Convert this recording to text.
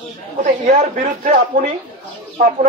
গতিকে ইয়াৰ বিৰুদ্ধে আপুনি আপোনাৰ।